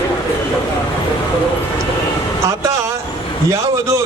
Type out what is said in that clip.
आता यामधून.